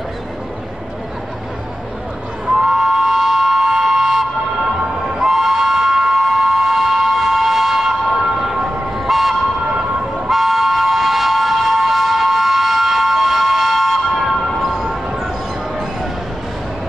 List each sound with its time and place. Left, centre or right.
2.4 s train: centre
8.9 s toot: centre
9.7 s vehicle: right
10.3 s train: centre
14.9 s a sound: centre